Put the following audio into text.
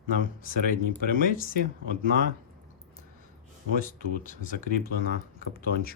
На середній перемичці, одна ось тут закріплена каптончиком.